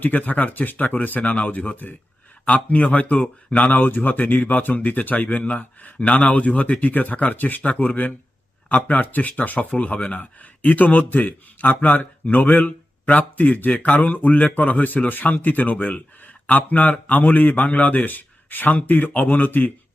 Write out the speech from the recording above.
টিকে থাকার চেষ্টা করেছে নানা অজুহাতে। আপনি হয়তো নানা অজুহাতে নির্বাচন দিতে চাইবেন না, নানা অজুহাতে টিকে থাকার চেষ্টা করবেন, আপনার চেষ্টা সফল হবে না। ইতোমধ্যে আপনার নোবেল প্রাপ্তির যে কারণ উল্লেখ করা হয়েছিল শান্তিতে নোবেল, আপনার আমলেই বাংলাদেশ শান্তির অবনতি।